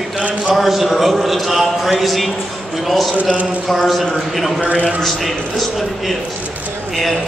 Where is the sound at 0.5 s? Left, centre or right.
Centre.